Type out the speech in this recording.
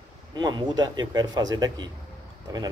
Uma muda eu quero fazer daqui. Tá vendo?